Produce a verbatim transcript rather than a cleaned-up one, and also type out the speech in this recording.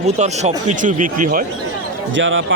কবুতর সব কিছুই বিক্রি হয়। যারা।